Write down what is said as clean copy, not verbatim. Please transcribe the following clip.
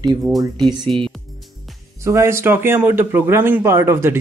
volt DC. So guys, talking about the programming part of the